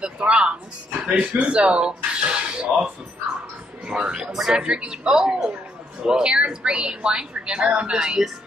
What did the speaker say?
The throngs. Tastes good. So Awesome. All right. We're not drinking. Oh, What? Karen's bringing you wine for dinner tonight.